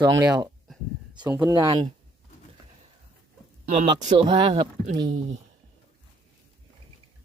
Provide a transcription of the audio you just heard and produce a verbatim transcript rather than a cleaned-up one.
สองแล้ว ส่งผลงาน มาหมักโซฟาครับ นี่